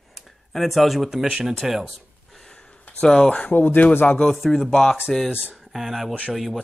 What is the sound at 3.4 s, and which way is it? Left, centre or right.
Speech, left.